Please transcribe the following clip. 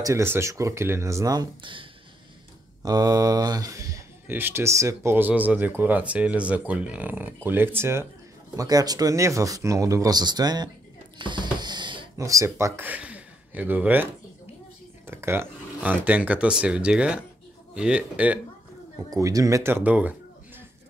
Или са шкурки, или не знам. И ще се ползва за декорация или за колекция. Макар че той не е в много добро състояние, но все пак е добре. Така, антенката се вдига и е около 1 метър дълга.